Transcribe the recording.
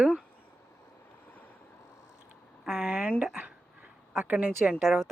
And అక్కడి నుంచి enter అవుతాం.